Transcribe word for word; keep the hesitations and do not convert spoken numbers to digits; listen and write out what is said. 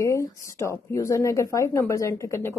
Stop. User ने अगर five numbers enter करने को।